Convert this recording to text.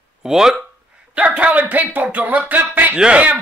What? They're telling people to look up that damn